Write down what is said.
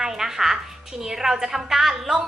นะคะ ทีนี้เราจะทำการลง